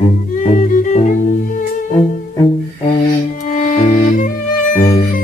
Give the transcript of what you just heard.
(no speech)